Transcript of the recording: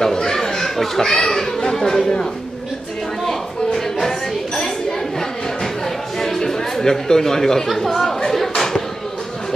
ろうね。美味しかった。焼き鳥の味がする。